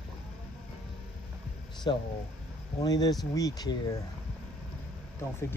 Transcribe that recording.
So only this week here. Don't forget.